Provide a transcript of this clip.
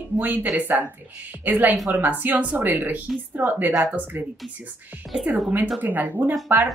Muy interesante. Es la información sobre el registro de datos crediticios. Este documento que en alguna parte